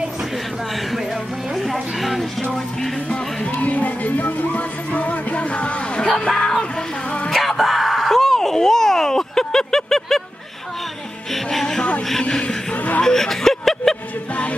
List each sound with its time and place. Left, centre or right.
1.7 s a woman's voice: centre
3.5 s music: left
6.1 s speech: centre
7.3 s a sound: centre
11.5 s speech: centre